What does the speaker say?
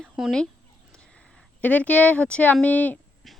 উনি। এদেরকে হচ্ছে আমি।